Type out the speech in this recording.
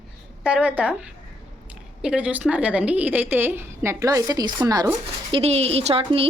తర్వాత ఇక్కడ చూస్తున్నారు కదండి, ఇదైతే నెట్లో అయితే తీసుకున్నారు. ఇది ఈ చాట్ని.